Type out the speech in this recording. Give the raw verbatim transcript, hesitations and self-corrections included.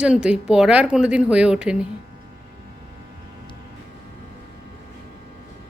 পর্যন্তই, পড়া আর কোনো দিন হয়ে ওঠেনি।